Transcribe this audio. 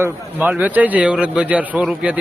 માલ વેચાય છે. એવરેજ બજાર 100 રૂપિયાથી.